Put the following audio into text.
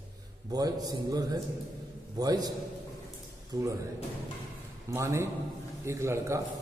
Boy singular है, boys plural है, माने एक लड़का।